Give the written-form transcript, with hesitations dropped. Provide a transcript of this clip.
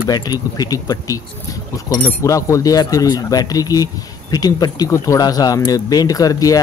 Battery को fitting पट्टी, उसको हमने पूरा खोल दिया। फिर इस बैटरी की फिटिंग पट्टी को थोड़ा सा हमने बेंड कर दिया।